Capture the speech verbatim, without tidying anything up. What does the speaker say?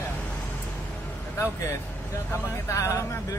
Nggak tahu guys. Apa kita Ngambil.